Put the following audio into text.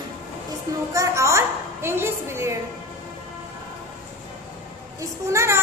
Snooker और English billiard. Spooner.